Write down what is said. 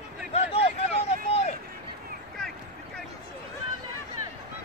Ga door naar voren. Kijk.